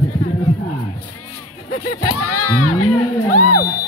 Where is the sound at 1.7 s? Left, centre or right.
Left.